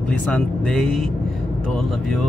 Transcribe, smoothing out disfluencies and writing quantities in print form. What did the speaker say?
Pleasant day to all of you.